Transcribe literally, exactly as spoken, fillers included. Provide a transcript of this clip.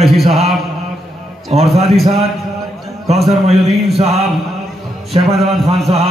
साहब और साथ ही साथ कौसर मोहिउद्दीन साहब, शहबाज अहमद खान साहब।